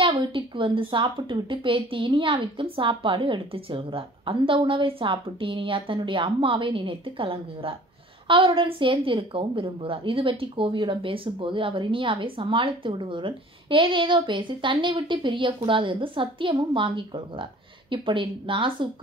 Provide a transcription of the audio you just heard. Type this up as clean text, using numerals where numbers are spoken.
வீட்டிற்கு வந்து சாப்பிட்டு விட்டு பேத்தி இனியாவிற்கும் சாப்பாடு எடுத்துச் செல்கிறார். அந்த உணவை சாப்பிட்டு இனியா தன்னுடைய அம்மாவை நினைத்து கலங்குகிறார். அவருடன் சேர்ந்து இருக்கவும் விரும்புகிறார். இது பற்றி கோவியிடம் பேசும்போது அவர் இனியாவை சமாளித்து விடுவதுடன் ஏதேதோ பேசி தன்னை விட்டு பிரியக்கூடாது என்று சத்தியமும் வாங்கிக் கொள்கிறார். இப்படி நாசுக்கா.